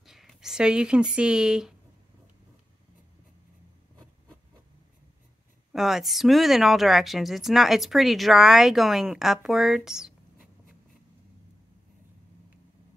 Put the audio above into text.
So you can see, oh, it's smooth in all directions. It's not, it's pretty dry going upwards.